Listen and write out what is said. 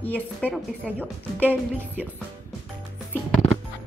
Y espero que sea yo delicioso. Sí.